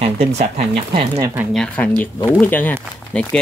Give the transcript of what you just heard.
Hàng tinh sạch, hàng Nhật ha anh em, hàng Nhật, hàng Việt đủ hết trơn ha. Này.